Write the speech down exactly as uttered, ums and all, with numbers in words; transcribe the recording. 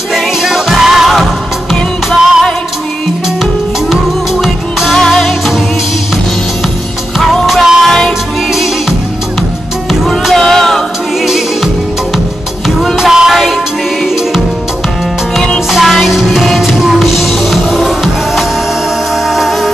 Think about. Invite me, you ignite me, co-write me, you love me, you like me, incite me to.